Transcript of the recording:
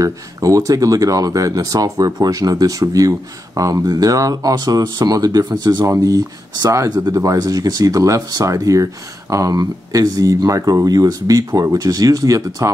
And we'll take a look at all of that in the software portion of this review. There are also some other differences on the sides of the device. As you can see, the left side here is the micro USB port, which is usually at the top.